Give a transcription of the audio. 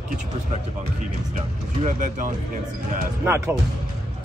Get your perspective on Keegan's dunk, because you had that dunk against the Jazz. Not close.